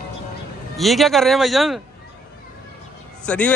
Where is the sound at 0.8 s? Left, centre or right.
Centre.